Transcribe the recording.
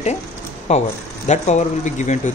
Power. That power will be given to.